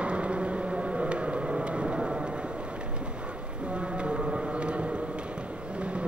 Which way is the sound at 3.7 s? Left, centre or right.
Right.